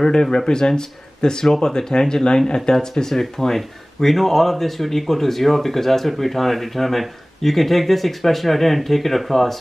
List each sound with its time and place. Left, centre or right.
0.0 s speech: centre